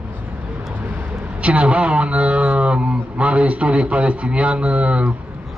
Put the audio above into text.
Cineva, un mare istoric palestinian,